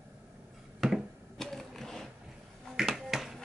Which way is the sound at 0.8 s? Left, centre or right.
Centre.